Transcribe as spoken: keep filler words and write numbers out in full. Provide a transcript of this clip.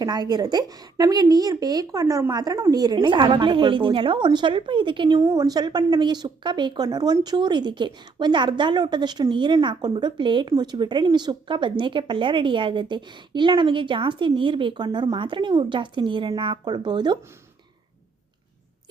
ಚೆನ್ನಾಗಿರುತ್ತೆ. ನಮಗೆ ನೀರು ಬೇಕು ಅನ್ನೋರು ಮಾತ್ರ ನಾವು ನೀರನ್ನು ಆವಾಗಲೇ ಹೇಳಿದ್ದೀನಲ್ವ, ಒಂದು ಸ್ವಲ್ಪ ಇದಕ್ಕೆ ನೀವು ಒಂದು ಸ್ವಲ್ಪ ನಮಗೆ ಸುಕ್ಕ ಬೇಕು ಅನ್ನೋರು ಒಂಚೂರು ಇದಕ್ಕೆ ಒಂದು ಅರ್ಧ ಲೋಟದಷ್ಟು ನೀರನ್ನು ಹಾಕ್ಕೊಂಡ್ಬಿಟ್ಟು ಪ್ಲೇಟ್ ಮುಚ್ಚಿಬಿಟ್ರೆ ನಿಮಗೆ ಸುಕ್ಕ ಬದನೆಕಾಯಿ ಪಲ್ಯ ರೆಡಿ ಆಗುತ್ತೆ. ಇಲ್ಲ ನಮಗೆ ಜಾಸ್ತಿ ನೀರು ಬೇಕು ಅನ್ನೋರು ಮಾತ್ರ ನೀವು ಜಾಸ್ತಿ ನೀರನ್ನು ಹಾಕ್ಕೊಳ್ಬೋದು.